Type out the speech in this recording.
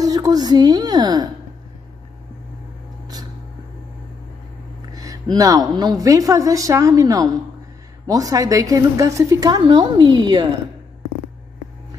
De cozinha. Não, não vem fazer charme, não. Vamos sair daí que aí não lugar você ficar, não, Mia.